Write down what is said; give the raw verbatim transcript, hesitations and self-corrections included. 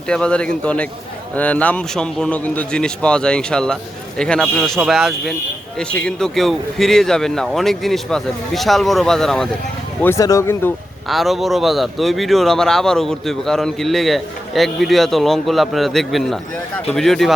বাজারে কিন্তু অনেক নাম সম্পূর্ণ কিন্তু জিনিস পাওয়া যায় ইনশাল্লাহ। এখানে আপনারা সবাই আসবেন, এসে কিন্তু কেউ ফিরিয়ে যাবেন না। অনেক জিনিস পাওয়া যায়, বিশাল বড় বাজার আমাদের। ওই সাইডেও কিন্তু আরও বড় বাজার। তো ওই ভিডিওর আমার আবারও করতে হইব, কারণ কি লেগে এক ভিডিও এত লং করলে আপনারা দেখবেন না। তো ভিডিওটি।